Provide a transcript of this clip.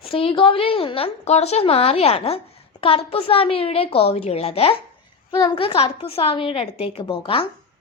ശ്രീകോവിലിൽ നിന്നും കുറച്ച് മാറിയാണ് കറുപ്പുസ്വാമിയുടെ കോവിലുള്ളത്. അപ്പോൾ നമുക്ക് കറുപ്പുസ്വാമിയുടെ അടുത്തേക്ക് പോകാം.